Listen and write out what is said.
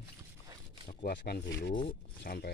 Kita kuaskan dulu sampai.